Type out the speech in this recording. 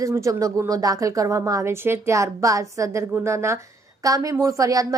મુજબનો ગુનો દાખલ કરવામાં આવેલ છે. ત્યારબાદ સદર ગુનાના કામે મૂળ ફરિયાદમાં.